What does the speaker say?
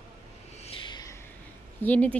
Yeni.